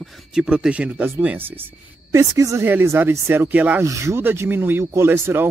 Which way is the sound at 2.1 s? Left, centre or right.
Right.